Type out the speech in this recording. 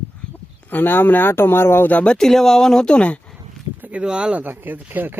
અને આમને આંટો મારવા આવતા, બત્તી લેવા આવવાનું હતું ને, તો કીધું હાલો તા.